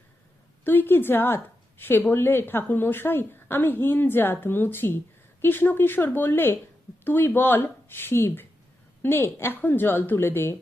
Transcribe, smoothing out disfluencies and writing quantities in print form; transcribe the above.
তুই কি জাত? সে বললে, ঠাকুরমশাই, আমি হীন জাত, মুচি। কৃষ্ণকিশোর বললে, তুই বল শিব। নে, এখন জল তুলে দে।